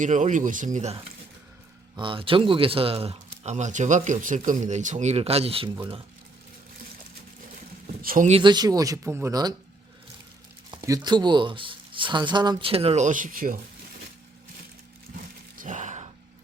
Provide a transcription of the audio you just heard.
올리고 있습니다. 전국에서 아마 저밖에 없을 겁니다. 이 송이를 가지신 분은. 송이 드시고 싶은 분은 유튜브 산사남 채널로 오십시오. 자.